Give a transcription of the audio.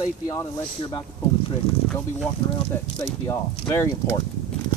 Safety on unless you're about to pull the trigger. Don't be walking around with that safety off. Very important.